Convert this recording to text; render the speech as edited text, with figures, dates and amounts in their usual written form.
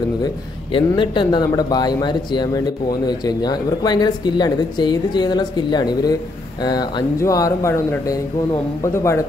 വരുന്നത്. എന്നിട്ട് എന്താ നമ്മുടെ ഭായിമാർ ചെയ്യാൻ വേണ്ടി പോകുന്നത് വെച്ച് കഴിഞ്ഞാൽ, ഇവർക്ക് ഭയങ്കര സ്കില്ലാണ്, ഇത് ചെയ്ത് ചെയ്തുള്ള സ്കില്ലാണ്. ഇവർ 5ഉം 6ഉം പഴമൊന്നുമില്ല കേട്ടോ, എനിക്ക് തോന്നുന്നു 9 പഴ.